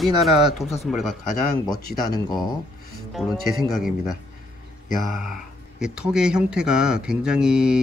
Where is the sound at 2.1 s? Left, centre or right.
Centre.